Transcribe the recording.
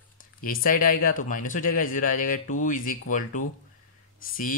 ये इस साइड आएगा तो माइनस हो जाएगा, इधर आ जाएगा 2 is equal to C।